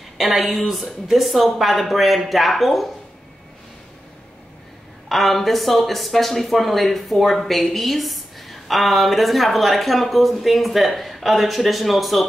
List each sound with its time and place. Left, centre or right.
0.2 s speech: centre
5.0 s speech: centre